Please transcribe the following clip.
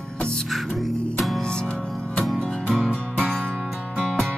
It's crazy.